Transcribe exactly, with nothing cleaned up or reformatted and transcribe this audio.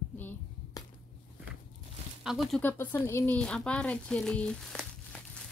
Nih. Aku juga pesen ini apa, red jelly.